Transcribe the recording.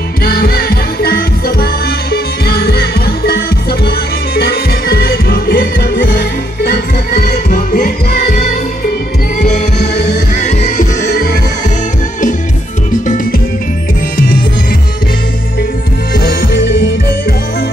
หน้าเอาตามสบายหน้าเอาตามสบายตามสไตล์ของเพชรลำเพลินตามสไตล์ของเพชรลำเพลิน